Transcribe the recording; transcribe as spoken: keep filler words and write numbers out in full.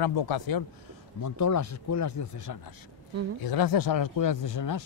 Gran vocación, montó las escuelas diocesanas. Uh-huh. Y gracias a las escuelas diocesanas.